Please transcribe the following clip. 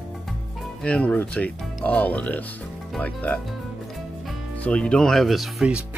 And rotate all of this like that. So you don't have his face.